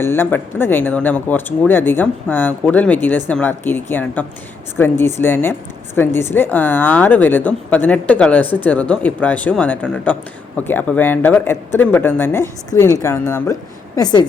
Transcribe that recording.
എല്ലാം പെട്ടെന്ന് കഴിഞ്ഞതുകൊണ്ട് നമുക്ക് കുറച്ചും കൂടി അധികം കൂടുതൽ മെറ്റീരിയൽസ് നമ്മൾ ഇറക്കിയിരിക്കുകയാണ് കേട്ടോ. സ്ക്രഞ്ചീസിൽ തന്നെ സ്ക്രഞ്ചീസിൽ 6 വലുതും 18 കളേഴ്സ് ചെറുതും ഇപ്രാവശ്യവും വന്നിട്ടുണ്ട് കേട്ടോ. ഓക്കെ, അപ്പോൾ വേണ്ടവർ എത്രയും പെട്ടെന്ന് തന്നെ സ്ക്രീനിൽ കാണുന്ന നമ്മൾ മെസ്സേജ്.